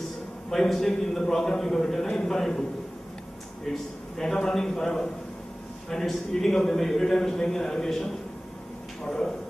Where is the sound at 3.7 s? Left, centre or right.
Centre.